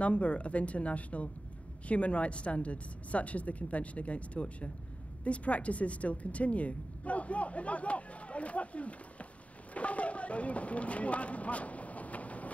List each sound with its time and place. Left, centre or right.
0.0 s a woman's voice: left